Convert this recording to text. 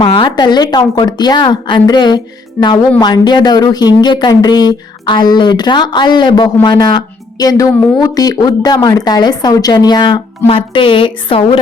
ಮಾತಲ್ಲೇ ಟಾಂಗ್ ಕೊಡ್ತೀಯಾ ಅಂದ್ರೆ ನಾವು ಮಂಡ್ಯದವರು ಹಿಂಗೆ ಕಣ್ರಿ, ಅಲ್ಲೇ ಡ್ರಾ ಅಲ್ಲೇ ಬಹುಮಾನ ಎಂದು ಮೂತಿ ಉದ್ದ ಮಾಡ್ತಾಳೆ ಸೌಜನ್ಯ. ಮತ್ತೆ.